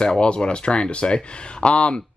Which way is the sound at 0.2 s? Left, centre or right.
Left.